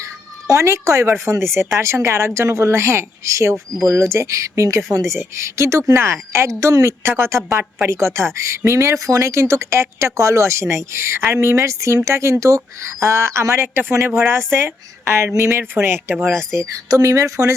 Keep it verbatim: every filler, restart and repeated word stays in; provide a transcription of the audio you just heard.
অনেক কয়বার ফোন দিছে। তার সঙ্গে আরেকজনও বললো হ্যাঁ, সেও বলল যে মিমকে ফোন দিছে, কিন্তু না, একদম মিথ্যা কথা, বাটপাড়ি কথা। মিমের ফোনে কিন্তু একটা কলও আসে নাই। আর মিমের সিমটা কিন্তু আমার একটা ফোনে ভরা আছে আর মিমের ফোনে একটা ভরা আছে। তো মিমের ফোনে।